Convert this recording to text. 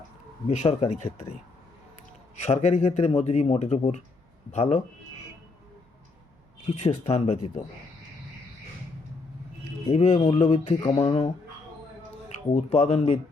বেসরকারি ক্ষেত্রে। সরকারি ক্ষেত্রে মজুরি মোটের উপর ভালো, কিছু স্থান ব্যতীত। এইভাবে মূল্যবৃদ্ধি কমানো ও উৎপাদন।